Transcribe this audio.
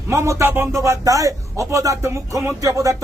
মমতা বন্দ্যোপাধ্যায় অপদার্থ মুখ্যমন্ত্রী, অপদার্থ।